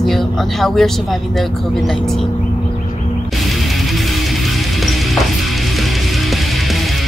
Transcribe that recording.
You on how we are surviving the COVID-19.